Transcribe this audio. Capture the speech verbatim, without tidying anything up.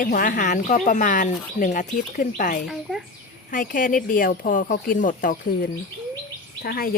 หัวอาหารก็ประมาณหนึ่งอาทิตย์ขึ้นไป ให้แค่นิดเดียวพอเขากินหมดต่อคืน ถ้าให้